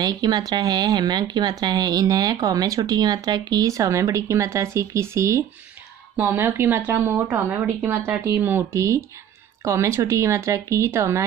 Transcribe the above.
की मात्रा है, हेमा की मात्रा है इन्हें, क में छोटी की मात्रा की, स में बड़ी की मात्रा सी किसी, म में की मात्रा मो, ट में बड़ी की मात्रा टी मोटी, क में छोटी की मात्रा की, त में।